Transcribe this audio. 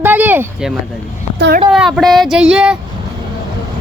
માતાજી. જય માતાજી. તો હેડો હવે આપણે જઈએ.